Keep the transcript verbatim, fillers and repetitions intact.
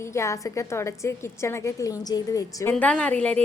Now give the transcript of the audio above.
ഈ ഗ്യാസൊക്കെ തുടച്ച് കിച്ചണൊക്കെ ക്ലീൻ ചെയ്ത് വെച്ചു. എന്താണെന്നറിയില്ല.